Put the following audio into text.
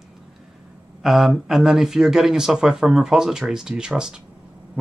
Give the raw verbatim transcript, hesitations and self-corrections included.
Um, and then if you're getting your software from repositories, do you trust